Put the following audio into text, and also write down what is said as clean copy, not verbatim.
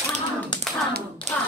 팡, 팡, 팡.